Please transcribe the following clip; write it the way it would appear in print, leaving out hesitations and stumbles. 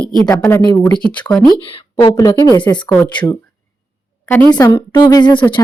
ఈ దబ్బలన్నీ ఉడికించుకొని పోపులోకి వేసేసుకోవచ్చు. కనీసం 2 విజిల్స్ వచ్చే.